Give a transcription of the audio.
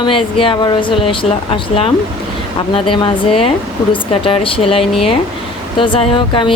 আমি আজকে আবারও চলে আসলাম আপনাদের মাঝে কুরুচ কাটার সেলাই নিয়ে। তো যাই হোক, আমি